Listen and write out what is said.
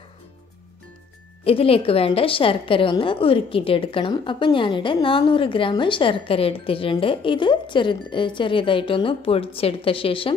ഇതിലേക്ക് വേണ്ട ശർക്കര ഒന്ന് ഉരുക്കിയിട്ടെടുക്കണം. അപ്പം ഞാനിവിടെ 400 ഗ്രാം ശർക്കര എടുത്തിട്ടുണ്ട്. ഇത് ചെറിയതായിട്ടൊന്ന് പൊടിച്ചെടുത്ത ശേഷം.